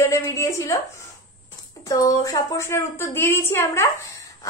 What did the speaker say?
Video ছিল। তো সব প্রশ্নের উত্তর দিয়ে দিচ্ছি আমরা।